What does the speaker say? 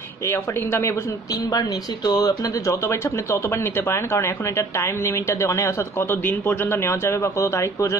এই অফারটি কিন্তু আমি এবছর তিনবার নিয়েছি। তো আপনাদের যতবার ইচ্ছা আপনি ততবার নিতে পারেন, কারণ এখন এটা টাইম লিমিটটা দেওয়া নেই, অর্থাৎ কত দিন পর্যন্ত নেওয়া যাবে বা কত তারিখ পর্যন্ত।